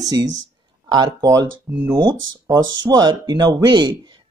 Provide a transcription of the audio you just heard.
Are called notes or swar in a way.